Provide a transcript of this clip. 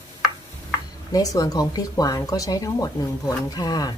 ในส่วนของพริกหวานก็ใช้ทั้งหมด1ผลค่ะ